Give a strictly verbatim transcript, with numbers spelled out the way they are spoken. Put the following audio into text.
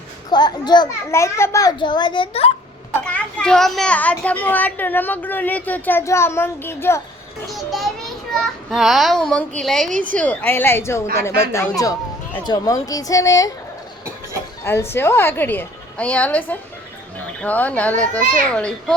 જો લાઈ તો બાવ જવા દે તો. જો અમે આ ધમો હાટું રમકડું લીધું છે. જો આ મંકી જો. હા, હું મંકી લાવી છું. આ લાઈ, જો હું તને બતાવું. જો આ જો મંકી છે ને, હાલશે હો. આગળીએ અહીંયા હાલે છે. હા ને, હાલે તો છે વળી.